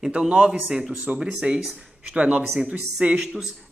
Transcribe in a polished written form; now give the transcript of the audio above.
Então, 900 sobre 6, isto é, 900 sextos,